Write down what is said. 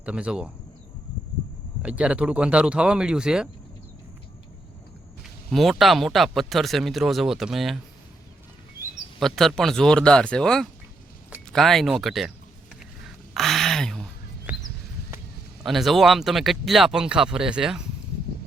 તમે જુઓ, અત્યારે થોડુંક અંધારું થવા મળ્યું છે. મોટા મોટા પથ્થર છે મિત્રો, જુઓ તમે, પથ્થર પણ જોરદાર છે હો, કાંઈ ન ઘટે. આય હો. અને જુઓ આમ તમે કેટલા પંખા ફરે છે.